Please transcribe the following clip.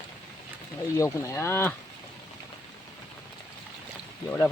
येऊक नाही हा. एवढ्या.